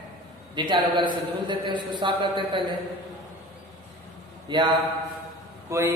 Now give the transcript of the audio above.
Dettol वगैरह से धुल देते हैं, उसको साफ करते हैं पहले। या कोई।